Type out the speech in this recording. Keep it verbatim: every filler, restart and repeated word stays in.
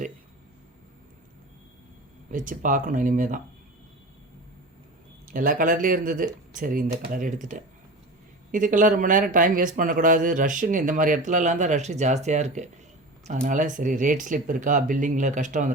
வச்சு பார்க்கணும் இனிமேல் தான். எல்லா கலர்லேயும் இருந்தது. சரி, இந்த கலர் எடுத்துட்டேன். இதுக்கெல்லாம் ரொம்ப நேரம் டைம் வேஸ்ட் பண்ணக்கூடாது. ரஷ்ஷுங்க, இந்த மாதிரி இடத்துலலாம் தான் ரஷ்ஷு ஜாஸ்தியாக இருக்குது. அதனால் சரி, ரேட் ஸ்லிப் இருக்கா, பில்லிங்கில் கஷ்டம்.